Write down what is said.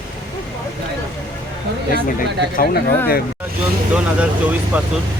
एक मिनिट, ते खाऊ नका हो ते. जून 2024पासून.